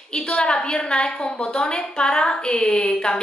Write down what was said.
Y toda la pierna es con botones para cambiar.